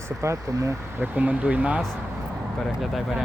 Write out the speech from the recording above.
Велосипед, тому рекомендуй нас, переглядай варіанти.